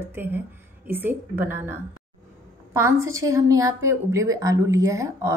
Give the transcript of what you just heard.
करते हैं इसे बनाना। 5 से 6 हमने यहाँ पे उबले हुए आलू लिया है और।